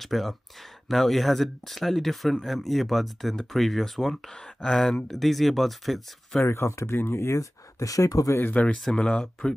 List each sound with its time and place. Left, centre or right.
0.0 s speech: centre
6.4 s speech: left
7.8 s speech: left
8.8 s speech: centre